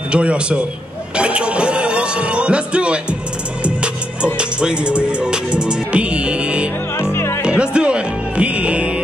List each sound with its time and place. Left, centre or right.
0.1 s a man's voice: right
1.1 s music: right
7.0 s music: left
7.4 s music: centre